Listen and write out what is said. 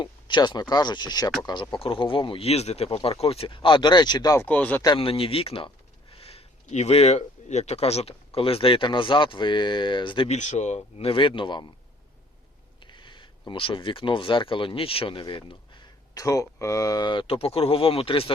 Чесно кажучи, ще покажу, по круговому їздити по парковці. А, до речі, да, в кого затемнені вікна, і ви, як то кажуть, коли здаєте назад, ви здебільшого не видно вам. Тому що в вікно, в зеркало нічого не видно. То по круговому 300.